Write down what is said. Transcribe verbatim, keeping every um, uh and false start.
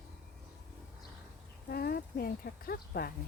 ปาดแมนคักคักๆป่านนี่